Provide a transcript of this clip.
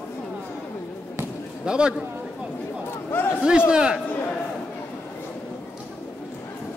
Давай. Отлично!